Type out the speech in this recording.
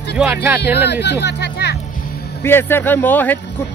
Yo a tha tel la ni chu. BSR khai mo het kut.